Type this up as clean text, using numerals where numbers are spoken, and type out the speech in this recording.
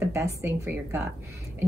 The best thing for your gut. And